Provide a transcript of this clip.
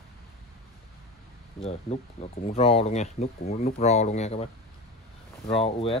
Rồi nút nó cũng ro luôn nha, nút cũng nút ro luôn nha các bác. Ro US.